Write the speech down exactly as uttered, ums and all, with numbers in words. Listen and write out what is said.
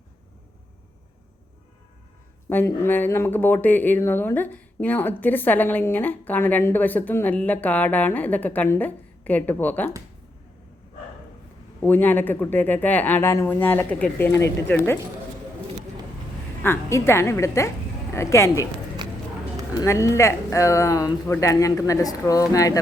നമുക്ക് ബോട്ട് ഇരുന്നതുകൊണ്ട് ഇങ്ങനെ ഒത്തിരി സ്ഥലങ്ങളിങ്ങനെ കാണാം. രണ്ട് വശത്തും നല്ല കാടാണ്. ഇതൊക്കെ കണ്ട് കേട്ട് പോകാം. ഊഞ്ഞാലൊക്കെ കുട്ടികൾക്കൊക്കെ ആടാൻ ഊഞ്ഞാലൊക്കെ കെട്ടി അങ്ങനെ ഇട്ടിട്ടുണ്ട്. ആ ഇതാണ് ഇവിടുത്തെ ക്യാൻറ്റീൻ. നല്ല ഫുഡാണ്. ഞങ്ങൾക്ക് നല്ല സ്ട്രോങ് ആയിട്ട്.